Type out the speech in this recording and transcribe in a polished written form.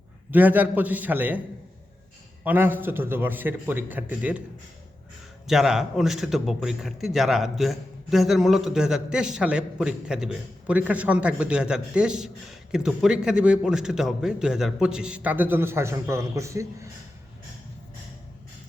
2025 সালে অনার্স চতুর্থ বর্ষের পরীক্ষার্থীদের, যারা অনুষ্ঠিতব্য পরীক্ষার্থী, যারা 2000 মূলত 2023 সালে পরীক্ষা দিবে, পরীক্ষার সন থাকবে 2023, কিন্তু পরীক্ষা দিবে অনুষ্ঠিত হবে 2025, তাদের জন্য সাজেশন প্রদান করছি।